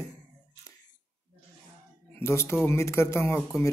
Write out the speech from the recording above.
दोस्तों, उम्मीद करता हूँ आपको मेरा।